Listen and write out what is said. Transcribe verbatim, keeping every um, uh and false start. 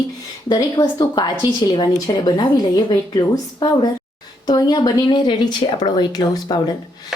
દરેક વસ્તુ કાચી જ લેવાની છે અને બનાવી લઈએ weight loss powder. તો અહીંયા બનીને રેડી છે આપણો weight loss powder.